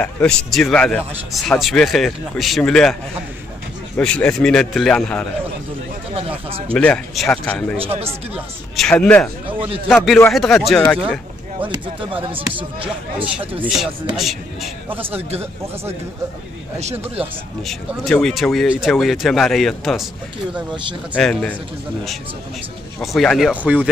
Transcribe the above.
Mamec teǧǧid beɛda? Ṣṣeḥḥa bixir, kulci mliḥ? Mamec lathmina n ddellaɛ nhar-a? Mliḥ, cḥal qaɛ? Cḥal ma? Ḍabbi lwaḥid ɣa teǧǧa ɣak. Nican, nican, nican. 20 duru yaxs. Nican. Itawi tamara aṭṭas. Nican. Axu, yeɛni, axu.